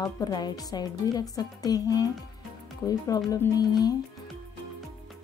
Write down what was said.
आप right side भी रख सकते हैं, कोई प्रॉब्लम नहीं है।